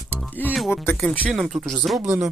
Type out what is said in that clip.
І от таким чином тут уже зроблено.